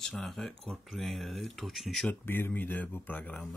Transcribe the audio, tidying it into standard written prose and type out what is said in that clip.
Hech qanaqa, ko'rib turganingizdek, точный счет bermaydi bu programma.